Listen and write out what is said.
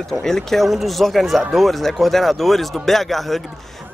Ele que é um dos organizadores, né, coordenadores do BH Rugby.